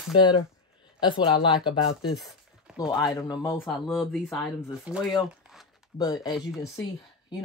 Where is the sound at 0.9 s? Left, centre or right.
Centre.